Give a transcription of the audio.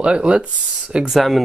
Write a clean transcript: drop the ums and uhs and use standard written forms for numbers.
Let's examine